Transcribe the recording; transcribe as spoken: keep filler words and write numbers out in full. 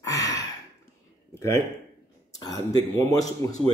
Okay. I'm taking one more swig.